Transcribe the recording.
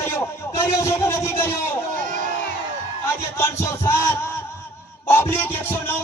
કર્યો છે કે નથી કર્યો? આજે 307 પબ્લિક 109.